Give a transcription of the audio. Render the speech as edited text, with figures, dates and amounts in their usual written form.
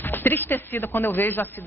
Entristecida quando eu vejo a cidade.